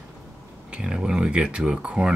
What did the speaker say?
Okay, now when we get to a corner,